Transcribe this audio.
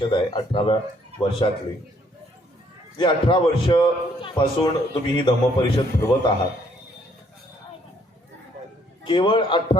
आहे 18व्या वर्षातली. म्हणजे 18 वर्षापासून तुम्ही ही धम्म परिषद भरवत आहात. केवळ 18.